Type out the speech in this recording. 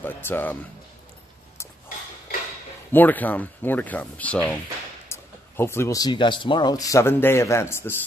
But more to come, more to come. So hopefully we'll see you guys tomorrow. It's 7-day events. This